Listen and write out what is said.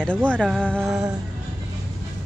The water.